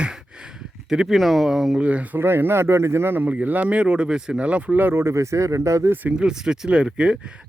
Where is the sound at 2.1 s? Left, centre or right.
Right.